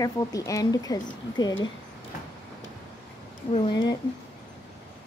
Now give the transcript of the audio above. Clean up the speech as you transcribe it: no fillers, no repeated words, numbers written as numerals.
Careful at the end because you could ruin it.